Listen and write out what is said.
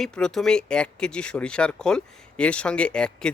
প্রথমে 1 কেজি সরিষার খোল, এর সঙ্গে 1 কেজি।